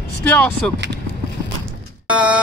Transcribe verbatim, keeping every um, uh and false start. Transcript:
Stay awesome.